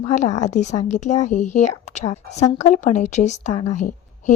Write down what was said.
तुम्हाला आधी सांगितले आहे, हे आमच्या संकल्पनेचे स्थान आहे. हे.